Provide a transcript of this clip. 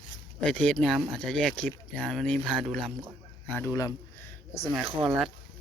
ไปเทสน้ำอาจจะแยกคลิปนะวันนี้พาดูลำก่อนพาดูลำลักษณะข้อรัด